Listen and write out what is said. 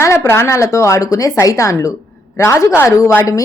ప్రాణాలతో ఆడుకునే సైతాన్లు. రాజుగారు వాటి.